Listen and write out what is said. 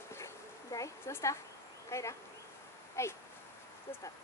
Daj, zostaw. Kajra. Ej, zostaw.